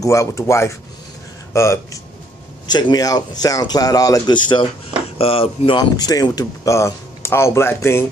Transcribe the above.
Go out with the wife. Check me out, SoundCloud, all that good stuff. You know, I'm staying with the all black thing.